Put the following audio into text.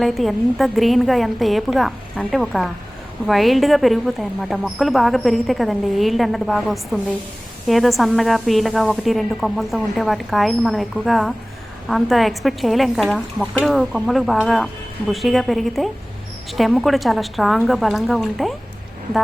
అయితే ఎంత గ్రీన్గా, ఎంత ఏపుగా, అంటే ఒక వైల్డ్గా పెరిగిపోతాయి అన్నమాట. మొక్కలు బాగా పెరిగితే కదండి ఈల్డ్ అన్నది బాగా వస్తుంది. ఏదో సన్నగా పీలగా 1-2 కొమ్మలతో ఉంటే వాటి కాయలు మనం ఎక్కువగా అంత ఎక్స్పెక్ట్ చేయలేం కదా. మొక్కలు కొమ్మలు బాగా బుషీగా పెరిగితే స్టెమ్ కూడా చాలా స్ట్రాంగ్గా బలంగా ఉంటే.